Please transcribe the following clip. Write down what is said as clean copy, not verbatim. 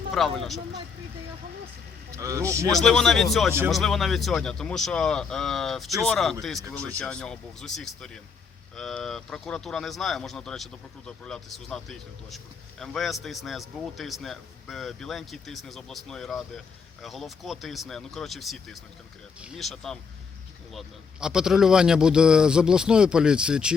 Правильно, що Мамай прийде і оголосить. Ну, можливо, навіть сьогодні, можливо, навіть сьогодні, тому що вчора тиск великий, якщо чесно. на нього був з усіх сторін. Прокуратура не знає, можна, до речі, до прокуратури відправлятись, узнати їхню точку. МВС тисне, СБУ тисне, Біленький тисне з обласної ради, Головко тисне, ну, коротше, всі тиснуть конкретно. Міша там, ну ладно. А патрулювання буде з обласної поліції чи